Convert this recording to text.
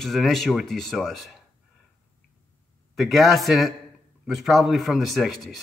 Which is an issue with these saws. The gas in it was probably from the 60s.